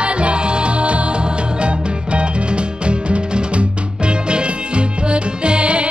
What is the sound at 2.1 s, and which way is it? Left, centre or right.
Music, right.